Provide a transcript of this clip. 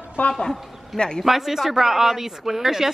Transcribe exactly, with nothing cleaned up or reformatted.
Papa. Now, you My sister brought all these squares yesterday.